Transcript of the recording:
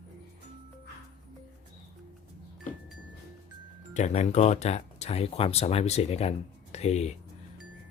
จากนั้นก็จะใช้ความสามารถพิเศษในการเท